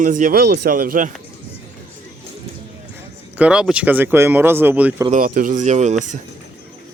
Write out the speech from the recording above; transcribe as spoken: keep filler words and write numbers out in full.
Не з'явилося, але вже коробочка, з якої морозиво будуть продавати, вже з'явилася.